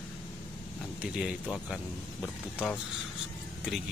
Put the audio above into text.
Nanti dia itu akan berputar gerigi.